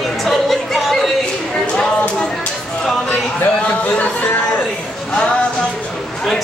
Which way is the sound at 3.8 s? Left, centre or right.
Left.